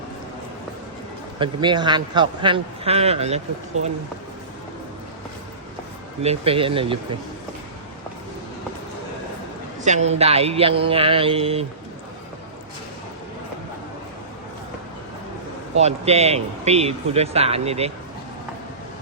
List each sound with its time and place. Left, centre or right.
1.4 s speech: centre
6.2 s speech: centre
9.8 s speech: centre
15.8 s speech: centre